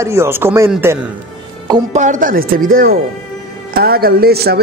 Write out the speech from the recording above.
Comenten, compartan este video, háganle saber.